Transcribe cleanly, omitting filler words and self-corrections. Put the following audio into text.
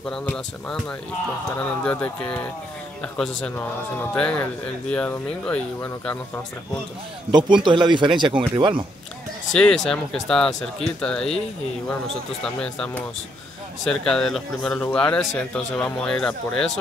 Preparando la semana y pues esperando en Dios de que las cosas se nos den el día domingo y bueno, quedarnos con los 3 puntos. 2 puntos es la diferencia con el rival, ¿no? Sí, sabemos que está cerquita de ahí y bueno, nosotros también estamos cerca de los primeros lugares, entonces vamos a ir a por eso.